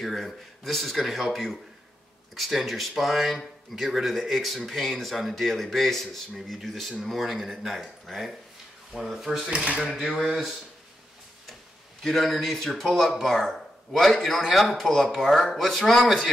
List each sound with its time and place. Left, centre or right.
0.0 s speech: centre
9.7 s speech: centre
10.1 s speech: centre
12.0 s speech: centre